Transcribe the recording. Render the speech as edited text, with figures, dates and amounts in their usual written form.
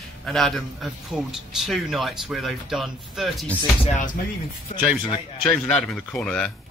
And Adam have pulled two nights where they've done 36 hours, maybe even 38 hours. James and Adam in the corner there.